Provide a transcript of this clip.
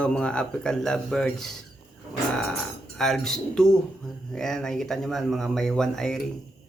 Mga African lovebirds, mga Alps 2. Ayan, nakikita nyo man, mga may one eye ring.